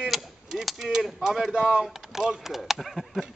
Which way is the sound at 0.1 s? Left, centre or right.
Centre.